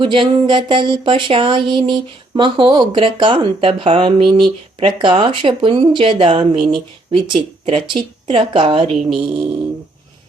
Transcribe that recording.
ಭುಜಂಗತಲ್ಪಶಾಯಿನಿ ಮಹೋಗ್ರಕಾಂತಭಾಮಿನಿ ಪ್ರಕಾಶಪುಂಜದಾಮಿನಿ ವಿಚಿತ್ರಚಿತ್ರಕಾರಿಣಿ.